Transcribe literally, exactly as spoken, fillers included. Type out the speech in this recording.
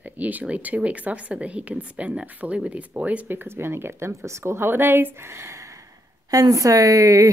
usually two weeks off so that he can spend that fully with his boys, because we only get them for school holidays. And so